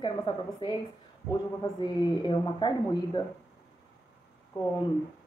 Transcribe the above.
Quero mostrar pra vocês. Hoje eu vou fazer uma carne moída com